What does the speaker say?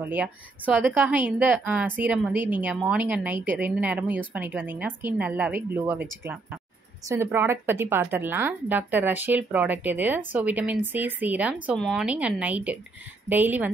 இல்லையா? ஸோ அதுக்காக இந்த சீரம் வந்து நீங்கள் morning and night ரெண்டு நேரமும் யூஸ் பண்ணிட்டு வந்தீங்கன்னா ஸ்கின் நல்லாவே க்ளோவாக வச்சுக்கலாம். ஸோ இந்த ப்ராடக்ட் பற்றி பார்த்துடலாம். டாக்டர் ரஷேல் ப்ராடக்ட் இது. So vitamin C serum. So morning and night daily வந்து.